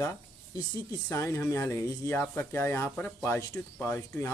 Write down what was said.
इसी की साइन हम यहाँ लेंगे। ये आपका क्या है यहाँ पर पॉजिटिव, तो पॉजिटिव यहाँ।